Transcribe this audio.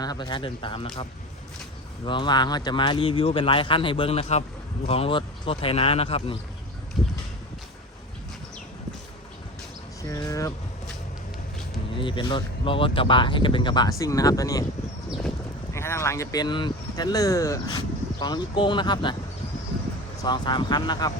นะครับประชาเดินตามนะครับ ว่างๆก็จะมารีวิวเป็นรายคันให้เบิ้งนะครับ ของรถไถนานะครับนี่ เชิบ นี่เป็นรถกระบะให้ก็เป็นกระบะซิ่งนะครับตัวนี้ ข้างหลังจะเป็นเทรลเลอร์ ของอีโก้งนะครับนะ สองสามคันนะครับ